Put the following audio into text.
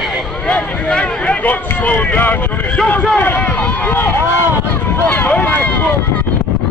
You've got to slow him down, Johnny.